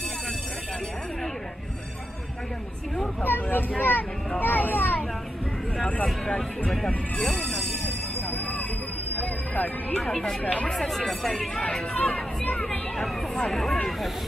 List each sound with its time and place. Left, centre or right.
3.3 s speech: left
4.4 s a sound: left
7.2 s speech: centre
7.8 s music: left
9.9 s speech: centre
10.4 s speech: left
10.7 s speech: centre
12.0 s speech: left
12.6 s speech: centre